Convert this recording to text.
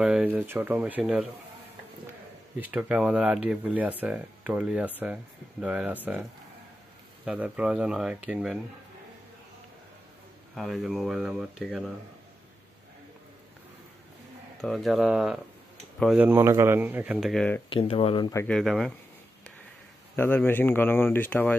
এই যে ছোট মেশিনের স্টকে আমাদের আরডিএফগুলি আছে, ট্রলি আছে, ডয়ার আছে, যাদের প্রয়োজন হয় কিনবেন। আর এই যে মোবাইল নাম্বার, ঠিকানা। তো যারা প্রয়োজন মনে করেন এখান থেকে কিনতে পারবেন পাইকারি দামে। যাদের মেশিন ঘন ঘন ডিস্টার্ব হয়।